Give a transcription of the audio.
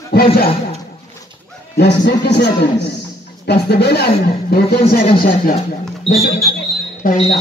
Kosa. Last 50 seconds. Pass to Belan. 14 seconds shot clock. Kaya.